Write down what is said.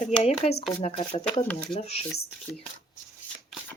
Jaka jest główna karta tego dnia dla wszystkich?